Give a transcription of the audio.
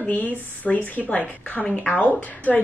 These sleeves keep like coming out, so I